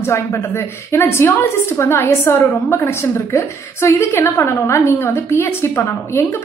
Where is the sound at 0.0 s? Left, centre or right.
Left.